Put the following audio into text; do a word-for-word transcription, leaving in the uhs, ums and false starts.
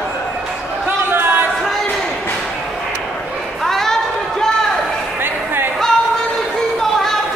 Come on, guys. Training. I asked the judge, Make it pay. How many people have